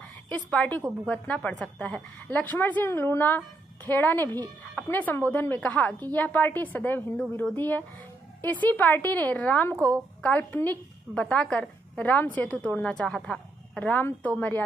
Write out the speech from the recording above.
इस पार्टी को भुगतना पड़ सकता है। लक्ष्मण सिंह लूना खेड़ा ने भी अपने संबोधन में कहा कि यह पार्टी सदैव हिंदू विरोधी है। इसी पार्टी ने राम को काल्पनिक बताकर राम सेतु तोड़ना चाहा था। राम तो मर्यादा।